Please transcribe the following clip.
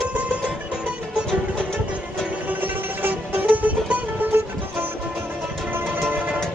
(no speech)